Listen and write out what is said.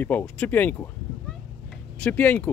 I połóż. Przy pieńku. Przy pieńku.